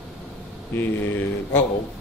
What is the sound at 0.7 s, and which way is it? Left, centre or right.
Speech, left.